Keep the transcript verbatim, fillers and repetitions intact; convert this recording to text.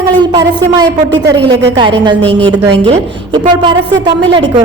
പരസ്യമായ പൊട്ടിത്തെറിയിലേക്ക് കാര്യങ്ങൾ നീങ്ങിയിരുന്നുവെങ്കിൽ ഇപ്പോൾ പരസ്യ തമ്മിലടിക്ക്.